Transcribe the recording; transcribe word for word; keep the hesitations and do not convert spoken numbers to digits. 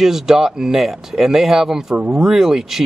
dot net, and they have them for really cheap.